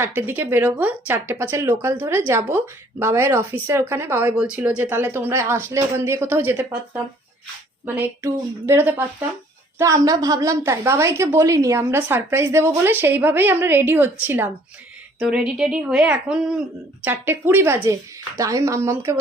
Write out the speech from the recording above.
4টের দিকে বেরোবো, 4টে 5-এর লোকাল ধরে যাব বাবাইয়ের অফিসের ওখানে। বাবাই বলছিল যে তাহলে তোমরা আসলে ওখান দিয়ে কোথাও যেতে পারতাম, মানে একটু বেরোতে পারতাম। তো আমরা ভাবলাম তাই, বাবাইকে বলিনি, আমরা সারপ্রাইজ দেবো বলে সেইভাবেই আমরা রেডি হচ্ছিলাম। তো রেডি টেডি হয়ে এখন 4টে 20 বাজে। তো আমি মাম্মামকে।